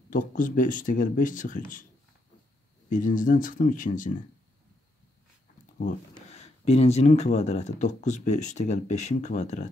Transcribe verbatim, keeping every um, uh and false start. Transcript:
doqquz B üstəgəl beş çıx üç. Birincidən çıxdım ikincini. Vur. Birincinin kvadratı doqquz B üstəgəl beşin kvadratı.